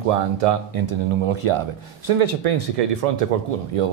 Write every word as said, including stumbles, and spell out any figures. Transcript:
Cinquanta, entri nel numero chiave. Se invece pensi che hai di fronte qualcuno, io